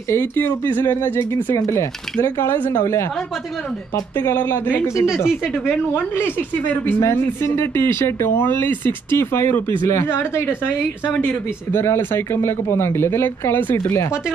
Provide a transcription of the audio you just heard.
80 റുപ്പീസിൽ വരുന്ന ജഗ്ഗിൻസ് കണ്ടില്ലേ? ഇതിലൊക്കെ കളേഴ്സ് ഉണ്ടാവും അല്ലേ? കളർ 10 കളർ ഉണ്ട്. 10 കളറിൽ അതിലൊക്കെ. മെൻസിന്റെ T shirt only 65 rupees. മെൻസിന്റെ T shirt only 65 rupees അല്ലേ? ഇത് അടുത്ത ഐറ്റം 70 റുപ്പീസ്. ഇതൊരാൾ സൈക്കിൾ മേലൊക്കെ പോകുന്നുണ്ടല്ലേ? ഇതിലൊക്കെ കളേഴ്സ് കിട്ടില്ലേ? 10.